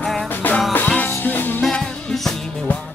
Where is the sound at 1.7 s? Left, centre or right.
Centre.